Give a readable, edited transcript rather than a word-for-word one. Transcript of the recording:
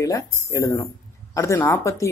எழுதணும். அடுத்து 40.